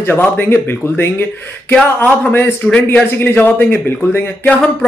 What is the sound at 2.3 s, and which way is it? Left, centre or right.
Speech, left.